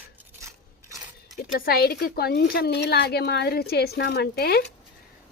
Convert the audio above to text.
ఇట్లా సైడ్కి కొంచెం నీళ్ళు ఆగే మాదిరి చేసినామంటే.